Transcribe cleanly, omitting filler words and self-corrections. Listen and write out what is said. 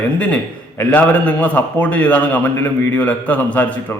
എന്തിന്? എല്ലാവരും നിങ്ങളെ സപ്പോർട്ട് ചെയ്താണ് കമന്റിലും വീഡിയോയിലൊക്കെ സംസാരിച്ചിട്ടുള്ളത്.